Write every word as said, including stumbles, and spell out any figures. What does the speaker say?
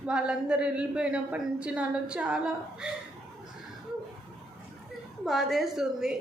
వాళ్ళందరూ వెళ్ళిపోయినప్పటి నుంచి నాలో చాలా బాధేస్తుంది.